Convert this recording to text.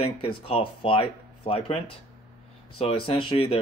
Think it's called Flyprint. So essentially,